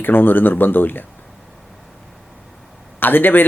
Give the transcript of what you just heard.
ണമെന്നൊരു നിർബന്ധവുമില്ല. അതിന്റെ പേരിൽ.